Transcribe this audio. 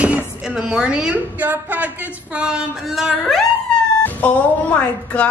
In the morning. Your package from Lorella. Oh my God.